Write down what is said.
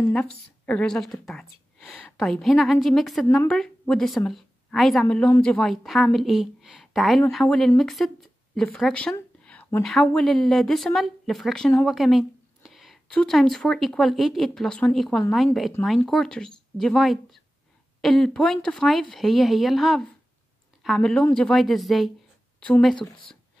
نفس ال result بتاعتي. طيب، هنا عندي mixed number و decimal، عايز اعمل لهم divide، هعمل إيه؟ تعالوا نحول ال mixed ل fraction ونحول ال decimal ل fraction هو كمان. 2 times 4 equal 8، 8 plus 1 equal 9، بقت 9 quarters. Divide ال 0.5 هي هي ال half. هعمل لهم divide إزاي؟ Two methods.